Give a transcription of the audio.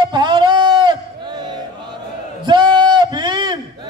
Bharat, Jai Bhim.